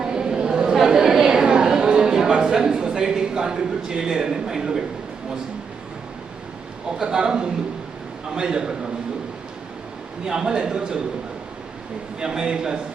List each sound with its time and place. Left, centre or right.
0.0 s chatter: centre
0.9 s a sound: centre
7.0 s a man's voice: centre
10.2 s a man's voice: centre
12.2 s a man's voice: centre